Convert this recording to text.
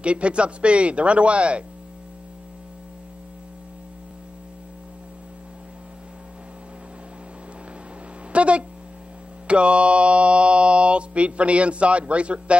Gate picks up speed. They're underway. There they go. Speed from the inside. Racer